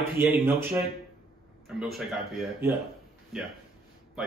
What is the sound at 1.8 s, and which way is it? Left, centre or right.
Speech, centre.